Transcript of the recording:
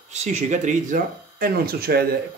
Si cicatrizza e non succede.